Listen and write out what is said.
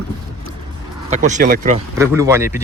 Також є електрорегулювання.